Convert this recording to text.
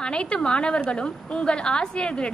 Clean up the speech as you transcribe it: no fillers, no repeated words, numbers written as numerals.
அனைத்து மாணவர்களும் உங்கள் ஆசிரியர்களிடம்.